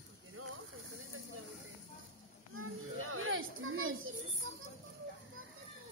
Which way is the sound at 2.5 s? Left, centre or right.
Right.